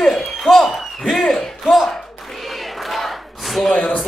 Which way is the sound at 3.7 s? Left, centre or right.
Left.